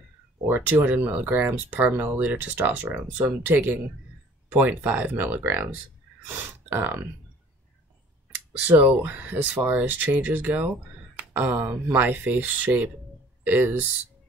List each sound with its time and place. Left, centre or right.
0.8 s speech: right
8.6 s speech: right
11.1 s a sound: right
11.6 s speech: right